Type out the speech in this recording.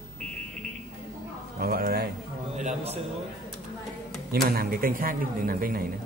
Rồi gọi vào đây. Nhưng mà làm cái kênh khác đi, đừng làm kênh này nữa.